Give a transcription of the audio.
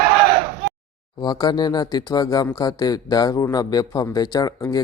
વાંકાનેરના તિથવા ગામ ખાતે દારૂના બેફામ વેચાણ અંગે.